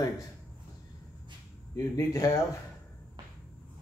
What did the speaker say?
Things you need to have.